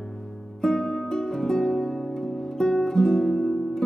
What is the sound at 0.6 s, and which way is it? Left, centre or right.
Music, left.